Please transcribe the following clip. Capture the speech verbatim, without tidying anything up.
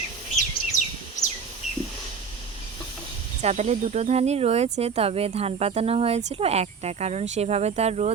চাতালে দুটো ধানই রয়েছে, তবে ধান পাতানো হয়েছিল একটা, কারণ সেভাবে তো আর রোদ।